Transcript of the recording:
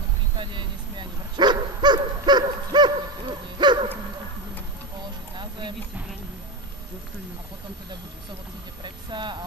Prípade nesmie ani vrčať, musí sa položiť na zem a potom teda buď psovodci ide pre psa.